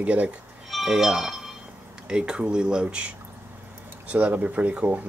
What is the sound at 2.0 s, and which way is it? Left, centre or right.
Speech, centre.